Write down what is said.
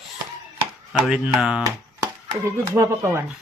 આવી રીતના. પછી દૂધમાં પકવવાના.